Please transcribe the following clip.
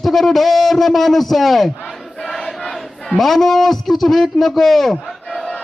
करू ढोर माणूस आहे, माणूस किची भीक नको.